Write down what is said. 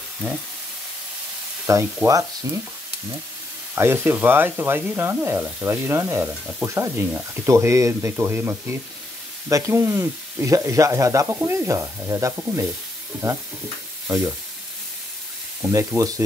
Né? Tá em 4, 5, né? Aí você vai virando ela, você vai virando ela, é puxadinha. Aqui torresmo, tem torresmo aqui. Daqui um... Já dá pra comer, já dá pra comer, tá? Aí, ó. Como é que você...